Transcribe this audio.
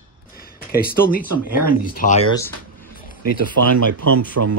Okay, still need some air in these tires. I need to find my pump from